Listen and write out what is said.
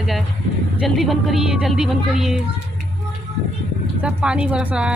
जाए। जल्दी बंद करिए, जल्दी बंद करिए, सब पानी बरस रहा है।